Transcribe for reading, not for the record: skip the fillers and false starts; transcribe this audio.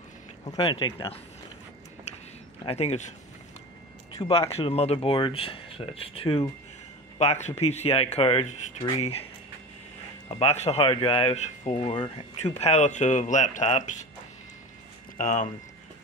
I'm trying to think now. I think it's 2 boxes of motherboards, so that's 2 box of PCI cards, 3, a box of hard drives, 4, 2 pallets of laptops,